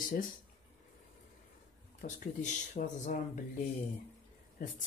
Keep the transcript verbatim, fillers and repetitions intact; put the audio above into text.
Parce que di ccetwa teẓram belli.